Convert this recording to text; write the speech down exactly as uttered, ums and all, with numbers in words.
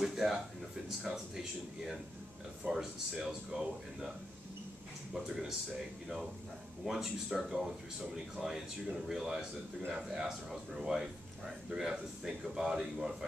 With that and the fitness consultation and as far as the sales go and the, what they're gonna say, you know, Right. once you start going through so many clients, you're gonna realize that they're gonna have to ask their husband or wife. Right. They're gonna have to think about it. You wanna find